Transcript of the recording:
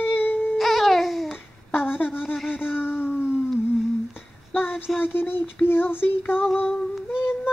Ba-ba-da-ba-da-ba-dum. Life's like an HPLC column in the